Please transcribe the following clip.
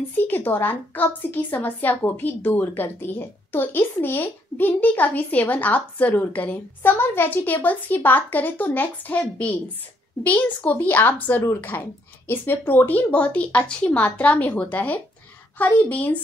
के दौरान कब्ज की समस्या को भी दूर करती है, तो इसलिए भिंडी का भी सेवन आप जरूर करें। समर वेजिटेबल्स की बात करें तो नेक्स्ट है बीन्स। बीन्स को भी आप जरूर खाएं। इसमें प्रोटीन बहुत ही अच्छी मात्रा में होता है। हरी बीन्स।